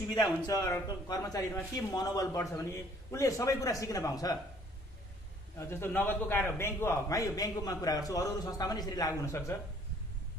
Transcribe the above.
सुविधा हुन्छ र कर्मचारीहरूमा के मनोबल बढ्छ भने उसले सबै कुरा सिक्न पाउँछ। जस्तो नगदको कारण ब्याङ्कको हकमा, यो ब्याङ्ककोमा कुरा गर्छु, अरू अरू संस्थामा पनि यसरी लागू हुनसक्छ।